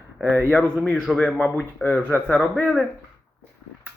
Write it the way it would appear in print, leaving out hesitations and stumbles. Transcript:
Я розумію, що ви, мабуть, вже це робили.